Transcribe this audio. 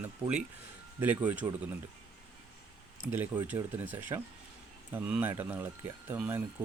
പുളി ഇതിലേക്ക് ഒഴിച്ചു കൊടുക്കുന്നുണ്ട്. ഇതിലേക്ക് ഒഴിച്ചു കൊടുത്തതിന് ശേഷം നന്നായിട്ടൊന്ന് ഇളക്കുക. നന്നായി.